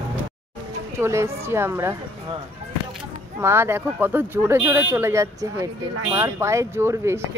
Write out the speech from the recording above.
চলে এসছি আমরা। মা দেখো কত জোরে জোরে চলে যাচ্ছে হেঁটে, মার পায়ে জোর বেশি।